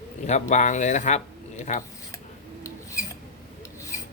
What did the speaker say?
นี่ครับวางเลยนะครับนี่ครับ